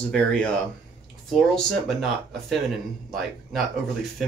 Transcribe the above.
It's a very floral scent, but not a feminine, like not overly